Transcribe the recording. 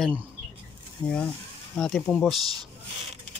Yan. Di ba? Ating pong boss.